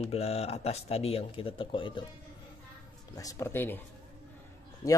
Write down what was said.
Belah atas tadi yang kita tekuk itu. Nah, seperti ini. Ini.